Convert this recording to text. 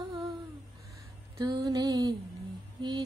तूने नहीं।